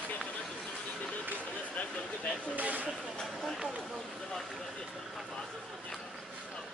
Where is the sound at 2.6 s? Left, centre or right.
Right.